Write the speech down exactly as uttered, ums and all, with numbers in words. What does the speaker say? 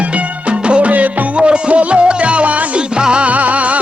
ওরে দুয়ার খোলো দেওয়ানি ভাই।